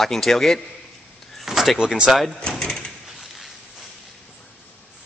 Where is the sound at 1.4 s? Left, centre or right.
Centre.